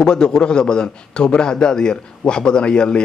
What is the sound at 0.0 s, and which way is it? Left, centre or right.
A man's voice, centre.